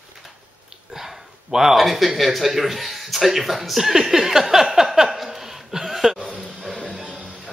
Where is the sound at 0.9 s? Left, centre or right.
Centre.